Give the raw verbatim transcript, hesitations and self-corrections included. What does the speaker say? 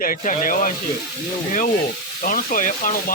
નેવાસી, નેવું, ત્રણસો એકાણું.